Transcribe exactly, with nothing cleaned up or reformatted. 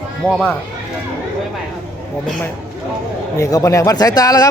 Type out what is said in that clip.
มอมา มอไม่ไม่ นี่ก็แผนกวัดสายตาแล้วครับ